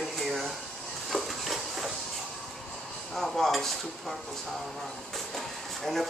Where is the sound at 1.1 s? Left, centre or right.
Centre.